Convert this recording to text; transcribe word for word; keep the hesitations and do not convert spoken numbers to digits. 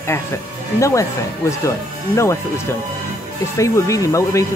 Effort. No effort was done. No effort was done. If they were really motivated,